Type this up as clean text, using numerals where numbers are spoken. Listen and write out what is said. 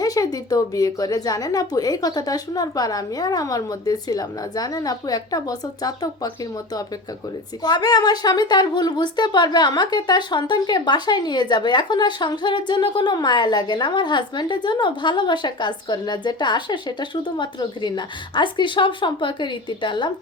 সে দ্বিতীয় বিয়ে করে। জানেন আপু, এই কথাটা শোনার পর আমি আর আমার মধ্যে ছিলাম না। জানেন আপু, একটা বছর চাতক পাখির মতো অপেক্ষা করেছি কবে আমার স্বামী তার ভুল বুঝতে পারবে, আমাকে তার সন্তানকে বাসায় নিয়ে যাবে। এখন আর সংসারের জন্য কোনো মায়া লাগে না, আমার হাজব্যান্ডের জন্য ভালোবাসা কাজ করে না, যেটা আসে সেটা শুধুমাত্র ঘৃণা। আজকে সব সম্পর্কের ইতি টানলাম।